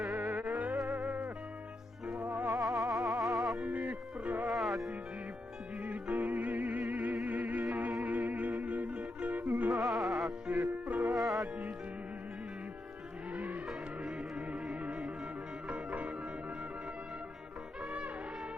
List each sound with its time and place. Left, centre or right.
0.1 s music: right
2.3 s music: right
2.6 s music: centre
3.7 s music: right
4.5 s music: centre
5.8 s music: right
9.8 s music: centre
10.5 s music: right
11.1 s music: centre
13.3 s music: right
15.9 s music: right